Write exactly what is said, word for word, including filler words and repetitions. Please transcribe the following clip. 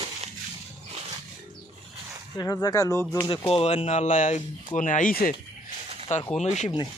এসব জায়গায় লোকজন যে কবে না আল্লাহ কোনে আইছে তার কোনো হিসেব নেই।